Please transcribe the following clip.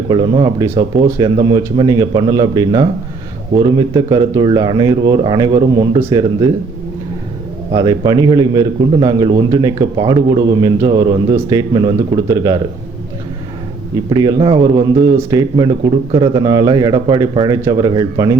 கொள்ளணும். அப்படி சப்போஸ் எந்த முயற்சியுமே நீங்கள் பண்ணலை அப்படின்னா ஒருமித்த கருத்துள்ள அனைவரும் ஒன்று சேர்ந்து அதை பணிகளை மேற்கொண்டு நாங்கள் ஒன்றிணைக்க பாடுபடுவோம் என்று அவர் வந்து ஸ்டேட்மெண்ட் வந்து கொடுத்துருக்காரு. இப்படியெல்லாம் அவர் வந்து ஸ்டேட்மெண்ட் கொடுக்கறதுனால எடப்பாடி பழனிசாமி அவர்கள்.